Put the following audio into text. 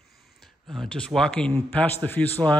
Just walking past the fuselage.